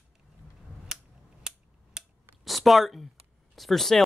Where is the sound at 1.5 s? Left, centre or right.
Centre.